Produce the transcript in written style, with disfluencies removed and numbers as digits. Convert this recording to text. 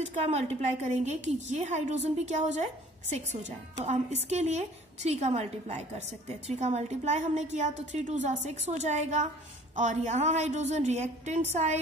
का मल्टीप्लाई करेंगे कि ये हाइड्रोजन भी क्या हो जाए, 6 हो जाए। तो हम इसके लिए 3 का मल्टीप्लाई कर सकते हैं। 3 का मल्टीप्लाई हमने किया तो 3 2 6 हो जाएगा और यहाँ hydrogen reactant side.